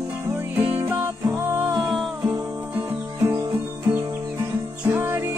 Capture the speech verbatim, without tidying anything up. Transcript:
হইবা। ছাড়ি।